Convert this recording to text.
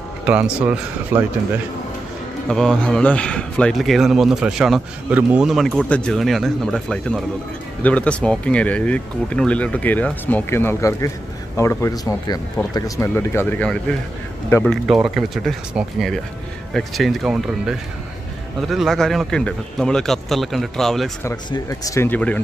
Transfer ഫ്ലൈറ്റിന്റെ. അപ്പോൾ നമ്മൾ ഫ്ലൈറ്റിൽ കയറുന്നതിന് മുമ്പ് ഒന്ന് ഫ്രഷാണ്. ഒരു 3 മണിക്കൂറത്തെ ജേണിയാണ് നമ്മുടെ ഫ്ലൈറ്റ് എന്ന് പറയുന്നത്. ഇത് ഇവിടുത്തെ സ്മോക്കിംഗ് ഏരിയ. ഈ കൂട്ടിനുള്ളിലോട്ട് കയറുക, സ്മോക്ക് ചെയ്യുന്ന ആൾക്കാർക്ക് അവിടെ പോയിട്ട് സ്മോക്ക് ചെയ്യാം. പുറത്തേക്ക് സ്മെല്ലടിക്കാതിരിക്കാൻ വേണ്ടിയിട്ട് ഡബിൾ ഡോറൊക്കെ വെച്ചിട്ട് smoking area. Exchange counter ഉണ്ട്, എന്നിട്ട് എല്ലാ കാര്യങ്ങളൊക്കെ ഉണ്ട്. നമ്മൾ ഖത്തറിലൊക്കെ ഉണ്ട് travel exchange ഇവിടെയുണ്ട്.